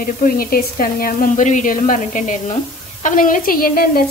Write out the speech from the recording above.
ഒരു പുഴുങ്ങിയ ടേസ്റ്റാണ്. ഞാൻ മുമ്പൊരു വീഡിയോയിലും പറഞ്ഞിട്ടുണ്ടായിരുന്നു. അപ്പോൾ നിങ്ങൾ ചെയ്യേണ്ടത് എന്താ?